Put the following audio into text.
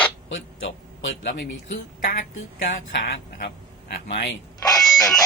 ปึ๊ดจบปึ๊ดแล้วไม่มีคือกากึกาค้างนะครับ อ่ะไม่ 1 2